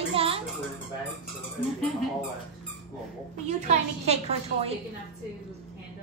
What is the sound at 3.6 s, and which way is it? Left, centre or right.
A woman's voice, right.